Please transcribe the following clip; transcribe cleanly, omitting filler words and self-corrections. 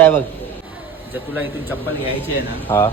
काय बघ. जर तुला इथून चप्पल घ्यायची आहे ना. हा.